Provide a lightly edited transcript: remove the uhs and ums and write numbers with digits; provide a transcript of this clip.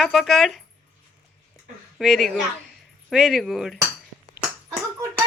पकड. Very good, very good. अगं, कुठं?